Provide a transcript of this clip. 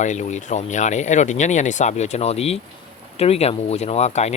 တဲ့လူတွေတော်တော်များတယ်အဲ့တော့ဒီညနေကနေစပြီးတော့ကျွန်တော်ဒီတြိဂံမူကိုကျွန်တော်ကကင်။